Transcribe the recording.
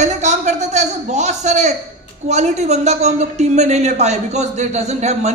पहले काम करते थे ऐसे बहुत सारे क्वालिटी बंदा को हम लोग टीम में नहीं ले पाए because they doesn't have money.